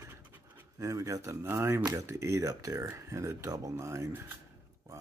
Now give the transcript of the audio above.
And we got the 9, we got the 8 up there, and a double 9. Wow.